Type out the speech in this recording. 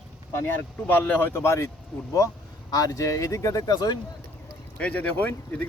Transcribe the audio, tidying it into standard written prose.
পানি আর একটু বাড়লে হয়তো বাড়ি উঠবো। আর যে এদিকটা দেখতেছেন, এই যে দেখুন এদিক।